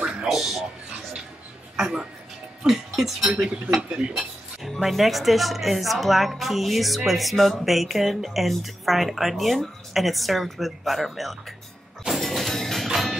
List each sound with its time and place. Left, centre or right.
0.0 s music: centre
0.3 s speech: centre
2.6 s music: centre
3.3 s speech: centre
12.2 s music: centre